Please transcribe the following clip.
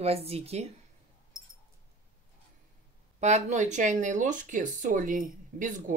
Гвоздики. По одной чайной ложке соли без горки.